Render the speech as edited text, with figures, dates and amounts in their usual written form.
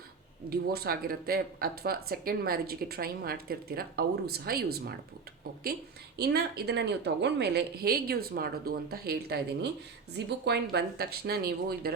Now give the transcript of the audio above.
Divorce ಆಗಿರುತ್ತೆ ಅಥವಾ second ಮ್ಯಾರೇಜಿಗೆ try ಮಾಡ್ತಿರ್ತೀರ, ಅವರು ಸಹ ಯೂಸ್ ಮಾಡ್ಬೋದು. ಓಕೆ, ಇನ್ನು ಇದನ್ನು ನೀವು ತೊಗೊಂಡ್ಮೇಲೆ ಹೇಗೆ ಯೂಸ್ ಮಾಡೋದು ಅಂತ ಹೇಳ್ತಾ ಇದ್ದೀನಿ. ಜಿಬು ಕಾಯಿನ್ ಬಂದ ತಕ್ಷಣ ನೀವು ಇದರ